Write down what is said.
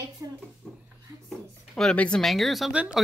What, it makes him angry or something?